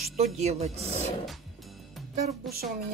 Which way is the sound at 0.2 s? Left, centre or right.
Centre.